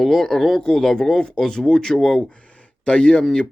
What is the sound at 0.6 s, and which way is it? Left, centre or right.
Speech, centre.